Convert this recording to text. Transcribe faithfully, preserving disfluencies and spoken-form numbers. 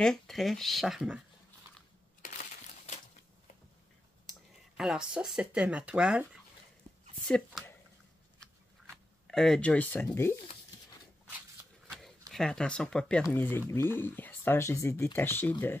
Très, très charmant. Alors ça, c'était ma toile type euh, Joy Sunday. Faire attention de ne pas perdre mes aiguilles. Ça, je les ai détachées de,